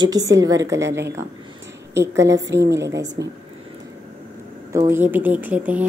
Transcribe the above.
जो कि silver colour रहेगा, एक कलर फ्री मिलेगा इसमें। तो ये भी देख लेते हैं।